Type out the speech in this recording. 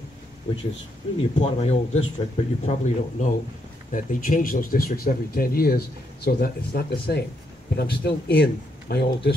which is really a part of my old district, but you probably don't know that they change those districts every 10 years, so that it's not the same. But I'm still in my old district.